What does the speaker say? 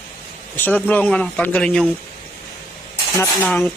Sunod mo lang tanggalin yung nut ng